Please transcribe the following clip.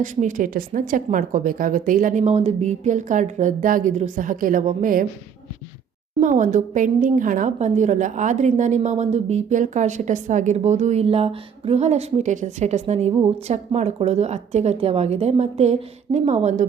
ಲಕ್ಷ್ಮಿ ಸ್ಟೇಟಸ್ನ ಚೆಕ್ ಮಾಡ್ಕೋಬೇಕಾಗುತ್ತೆ. ಇಲ್ಲ ನಿಮ್ಮ ಒಂದು BPL card ರದ್ದಾಗಿದ್ದರೂ ಸಹ ಕೆಲವೊಮ್ಮೆ ನಿಮ್ಮ ಒಂದು ಪೆಂಡಿಂಗ್ ಹಣ ಬಂದಿರೋಲ್ಲ. ಆದ್ದರಿಂದ ನಿಮ್ಮ ಒಂದು BPL card status ಆಗಿರ್ಬೋದು, ಇಲ್ಲ ಗೃಹಲಕ್ಷ್ಮಿ ಸ್ಟೇಟಸ್ನ ನೀವು ಚೆಕ್ ಮಾಡ್ಕೊಳ್ಳೋದು ಅತ್ಯಗತ್ಯವಾಗಿದೆ. ಮತ್ತು ನಿಮ್ಮ ಒಂದು